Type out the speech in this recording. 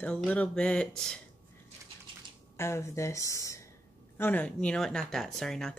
A little bit of this. Oh no, you know what? Not that. Sorry, not